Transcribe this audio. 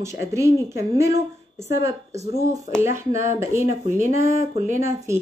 مش قادرين يكملوا بسبب الظروف اللي إحنا بقينا كلنا فيها.